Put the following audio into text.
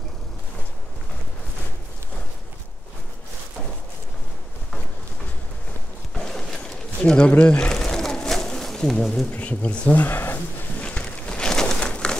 Dzień dobry. Dzień dobry, proszę bardzo.